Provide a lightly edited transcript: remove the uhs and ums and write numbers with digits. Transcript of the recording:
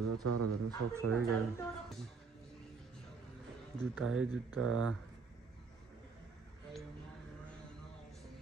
4000को सक्छ है गाडी। जुत्ता है जुत्ता।